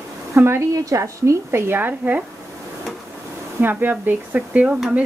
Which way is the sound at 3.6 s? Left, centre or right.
Right.